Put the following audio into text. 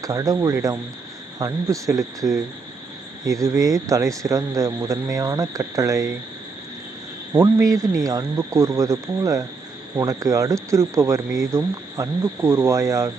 கடவுளிடம் அன்பு செலுத்து. இதுவே தலைசிறந்த முதன்மையான கட்டளை. உன் மீது நீ அன்பு கூர்வது போல உனக்கு அடுத்திருப்பவர் மீதும் அன்பு கூர்வாயாக.